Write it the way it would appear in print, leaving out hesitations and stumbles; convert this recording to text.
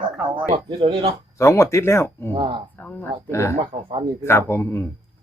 เขา งวดติดเลยเนาะ สองงวดติดแล้ว สองงวด เดี๋ยวมาเข้าฝันนี่พี่ ครับผม